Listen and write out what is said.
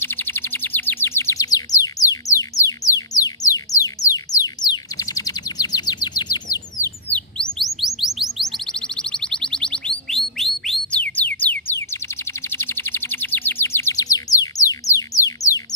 (no speech)